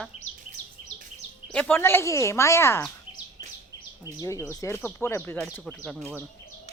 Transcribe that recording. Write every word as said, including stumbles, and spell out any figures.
ஏ பொன்னழகி, மாயா, ஐயோ செருப்பை பூரா எப்படி கடிச்சு போட்டிருக்கானுங்க வரும்.